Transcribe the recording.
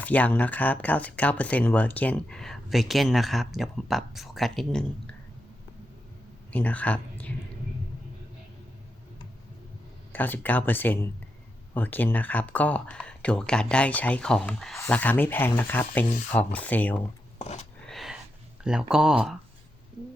ยังนะครับ 99% Vegan นะครับ เดี๋ยวผมปรับโฟกัสนิดนึง นี่นะครับ 99% Vegan นะครับ ก็ถือโอกาสได้ใช้ของราคาไม่แพงนะครับ เป็นของเซลล์ แล้วก็